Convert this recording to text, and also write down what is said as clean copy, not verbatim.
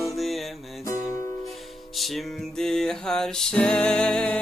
Diyemedim. Şimdi her şey.